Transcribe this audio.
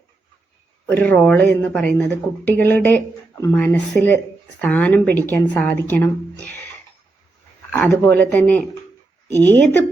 ഒരു റോള് എന്ന് പറയുന്നത് കുട്ടികളുടെ മനസ്സിൽ സ്ഥാനം പിടിക്കാൻ സാധിക്കണം. അതുപോലെ തന്നെ ഏത്.